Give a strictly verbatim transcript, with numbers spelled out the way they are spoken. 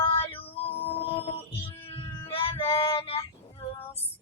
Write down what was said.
قالوا إنما نحن.